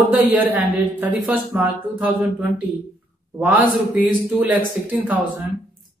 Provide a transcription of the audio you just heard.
For the year ended 31st March 2020 was rupees 2,16,000.